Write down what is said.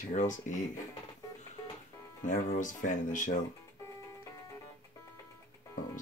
Heroes. Never was a fan of the show. What was